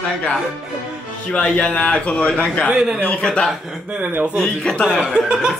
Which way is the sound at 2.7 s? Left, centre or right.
Centre.